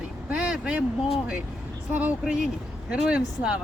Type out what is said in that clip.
Перемоги! Слава Україні! Героям слава!